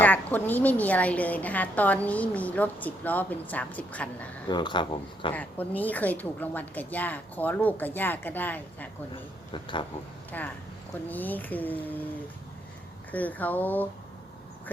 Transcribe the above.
จากคนนี้ไม่มีอะไรเลยนะคะ ตอนนี้มีรถ10 ล้อเป็น30 คันนะคะ เออครับผมครับ ค่ะ คนนี้เคยถูกรางวัลกับย่า ขอลูกกับย่าก็ได้ค่ะ คนนี้ ครับผม ค่ะ คนนี้คือเขา